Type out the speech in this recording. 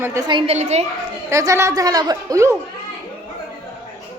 मला ते सांगितलेच आहे. तर चला, झाला उयू.